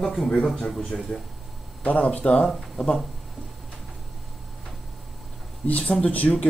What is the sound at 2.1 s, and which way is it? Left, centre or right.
Speech, left.